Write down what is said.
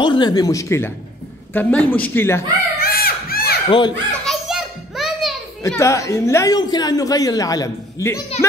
شعرنا بمشكلة. طب ما المشكلة؟ قول. تغير، ما نعرف. لا يمكن أن نغير العلم. ما.